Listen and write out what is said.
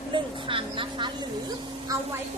1 คันนะคะ หรือเอาไว้